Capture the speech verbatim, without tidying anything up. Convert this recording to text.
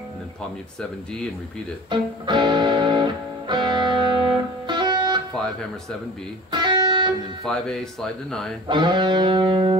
And then palm mute seven D and repeat it. Five hammer seven B, and then five A slide to nine.